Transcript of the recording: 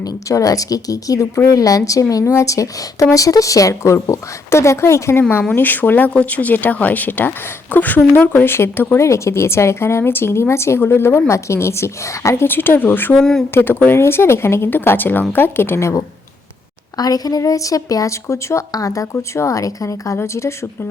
চলো আজকে কি কি দুপুরের লাঞ্চে মেনু আছে তোমার সাথে শেয়ার করব। তো দেখো এখানে মামুনি শোলা কচু যেটা হয় সেটা খুব সুন্দর করে সেদ্ধ করে রেখে দিয়েছে। আর এখানে আমি চিংড়ি মাছে হলুদ লবণ মাখিয়ে নিয়েছি, আর কিছুটা রসুন থেতো করে নিয়েছি, আর এখানে কিন্তু কাঁচা লঙ্কা কেটে নেব। আর এখানে রয়েছে পেঁয়াজ কুচো, আদা কুচো, আর এখানে কালো জিরা, শুকনো।